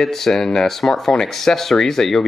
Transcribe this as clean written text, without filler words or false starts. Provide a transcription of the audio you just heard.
And smartphone accessories that you'll be